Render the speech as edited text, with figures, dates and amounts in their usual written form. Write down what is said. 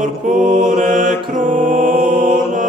Purpurę Króla.